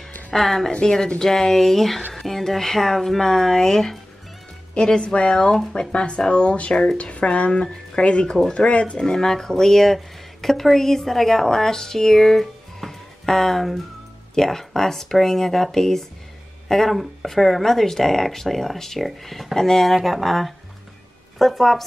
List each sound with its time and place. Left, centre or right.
0.3 s speech: centre
0.7 s speech: centre
4.7 s speech: left
5.3 s speech: centre
8.3 s speech: centre
8.6 s speech: left
8.9 s speech: centre